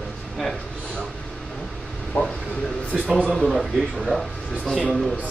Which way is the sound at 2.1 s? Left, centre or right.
Left.